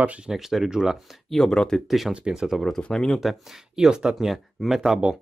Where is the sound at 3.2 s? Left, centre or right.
Centre.